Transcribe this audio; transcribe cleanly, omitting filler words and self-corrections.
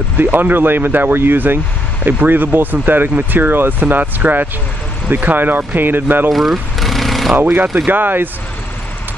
The underlayment that we're using, a breathable synthetic material as to not scratch the Kynar painted metal roof. We got the guys.